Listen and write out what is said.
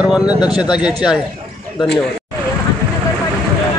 सर्वांनी दक्षता घ्यायची आहे. धन्यवाद.